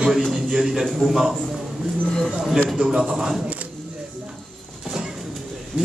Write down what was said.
الوالدين ديالي، لا الحكومة لا الدولة طبعا.